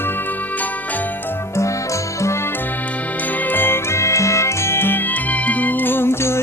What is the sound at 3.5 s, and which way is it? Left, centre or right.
Music, left.